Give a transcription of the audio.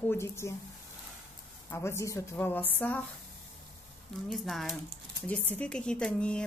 Ходики. А вот здесь вот в волосах, ну, не знаю, здесь цветы какие-то не.